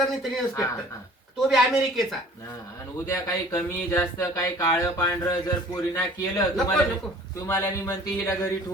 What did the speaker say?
नाही तरी इन्स्पेक्टर. हा. तो बी अमेरिकेचा. हा, आणि उद्या काही कमी जास्त काही काळ पांढरं जर पोरीना केलं नको, नको. तुम्हाला मी म्हणते हिला घरी.